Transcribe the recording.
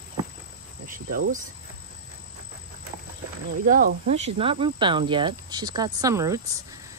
There she goes. There we go. Well, she's not root bound yet. She's got some roots.